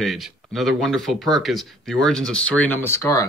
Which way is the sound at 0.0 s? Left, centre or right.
Centre.